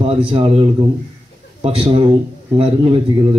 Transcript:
ബാധിച്ച ആളുകൾക്കും ഭക്ഷണവും മരുന്നും എത്തിക്കുന്നത്.